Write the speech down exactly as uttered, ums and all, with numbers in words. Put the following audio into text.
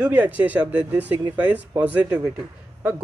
जो भी अच्छे शब्द है, this signifies positivity.